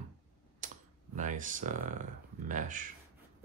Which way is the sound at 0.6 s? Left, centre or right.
Right.